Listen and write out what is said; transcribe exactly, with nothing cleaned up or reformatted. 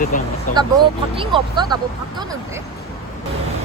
나 뭐 바뀐 거 없어? 나 뭐 바뀌었는데?